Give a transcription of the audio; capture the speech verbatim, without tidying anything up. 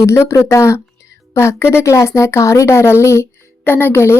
ಇದ್ಲು ಪೃಥಾ. ಪಕ್ಕದ ಕ್ಲಾಸ್ನ ಕಾರಿಡಾರಲ್ಲಿ ತನ್ನ ಗೆಳೆಯ.